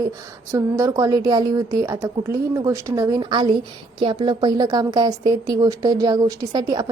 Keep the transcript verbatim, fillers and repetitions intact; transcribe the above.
सुंदर क्वालिटी आली होती. आता कुठलीही गोष्ट नवीन आली की आपलं पहिलं काम काय असते, ती गोष्ट ज्या गोष्टीसाठी आपण.